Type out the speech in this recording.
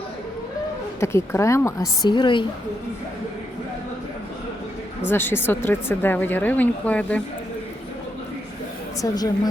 Такий крем, а сірий. За 639 гривень пледи. Це вже